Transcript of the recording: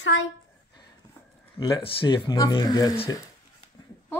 Try. Let's see if Muni gets it.